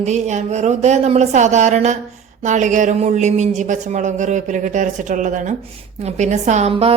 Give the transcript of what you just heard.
ഞാൻ വെറുതെ നമ്മൾ സാധാരണ നാളികേരം ഉള്ളി ഇഞ്ചി പച്ചമുളകും കറിവേപ്പിലൊക്കെ ഇട്ട് അരച്ചിട്ടുള്ളതാണ്. പിന്നെ സാമ്പാർ.